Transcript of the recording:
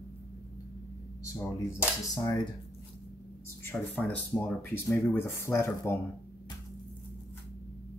So I'll leave this aside. Let's try to find a smaller piece, maybe with a flatter bone.